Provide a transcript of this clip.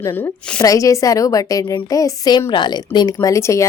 Try చేశారు, but ఏంటంటే same రాలేదు. దీనికి మళ్ళీ చేయాలి.